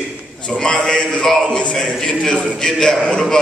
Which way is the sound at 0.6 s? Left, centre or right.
Centre.